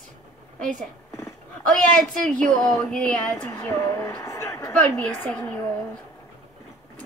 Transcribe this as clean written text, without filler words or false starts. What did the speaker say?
What is it? Oh yeah, it's a year old. Yeah, it's a year old. It's about to be a second year old.